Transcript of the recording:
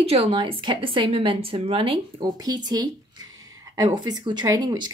Drill Knights kept the same momentum running, or PT, or physical training, which